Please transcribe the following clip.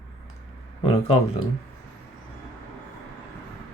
Bunu kaldıralım.